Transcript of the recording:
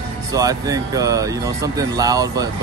So I think, you know, something loud but